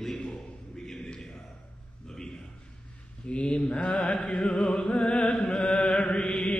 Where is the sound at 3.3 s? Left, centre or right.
Left.